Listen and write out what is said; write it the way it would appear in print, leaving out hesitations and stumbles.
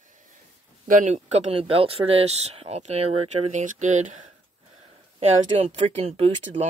Got a couple new belts for this. Alternator works, everything's good. Yeah, I was doing freaking boosted